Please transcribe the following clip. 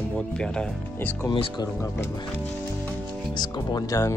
बहुत प्यारा है, इसको मिस करूँगा पर मैं इसको बहुत ज़्यादा।